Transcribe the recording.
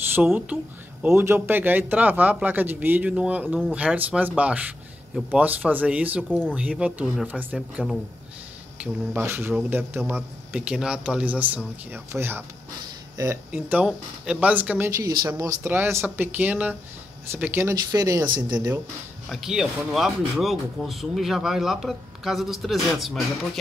Solto, ou de eu pegar e travar a placa de vídeo num hertz mais baixo. Eu posso fazer isso com o RivaTuner. Faz tempo que eu não baixo o jogo, deve ter uma pequena atualização aqui. Foi rápido. Então, é basicamente isso, é mostrar essa pequena diferença, entendeu? Aqui, ó, quando eu abro o jogo, o consumo já vai lá para casa dos 300, mas é porque